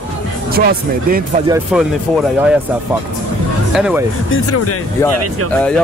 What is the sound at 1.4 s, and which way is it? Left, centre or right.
Speech, centre.